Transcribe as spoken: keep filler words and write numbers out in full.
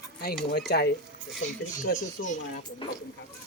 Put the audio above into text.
ให้หัวใจส่งสติ๊กเกอร์สู้ๆมานะผมขอบคุณครับ